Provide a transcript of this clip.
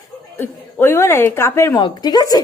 ওই মানে কাপের মগ, ঠিক আছে?